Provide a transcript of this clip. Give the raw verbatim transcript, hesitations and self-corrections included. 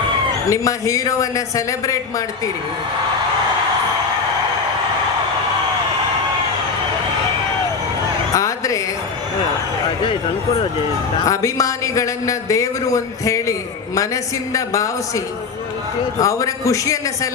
ನಿಮ್ಮ ಹೀರೋವನ್ನ ಸೆಲೆಬ್ರೇಟ್ ಮಾಡ್ತೀರಿ. ಆದರೆ ಅಭಿಮಾನಿಗಳನ್ನ ದೇವರು ಅಂತ ಹೇಳಿ ಮನಸ್ಸಿಂದ ಭಾವಿಸಿ ಅವರ ಖುಷಿಯನ್ನು.